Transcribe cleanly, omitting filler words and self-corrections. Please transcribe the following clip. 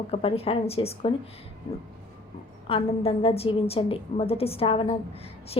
ఒక పరిహారం చేసుకొని ఆనందంగా జీవించండి. మొదటి శ్రావణ.